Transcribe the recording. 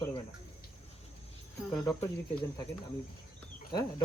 করবে না। কোনো ডক্টর যদি প্রেজেন্ট থাকেন, আমি হ্যাঁ।